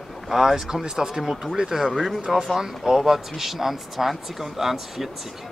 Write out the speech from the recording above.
Es kommt jetzt auf die Module da herüben drauf an, aber zwischen 1,20 und 1,40.